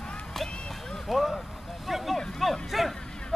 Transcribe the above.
Go, go, go,